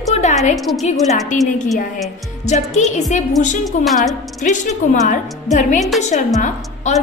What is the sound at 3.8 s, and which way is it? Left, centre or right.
Speech, centre.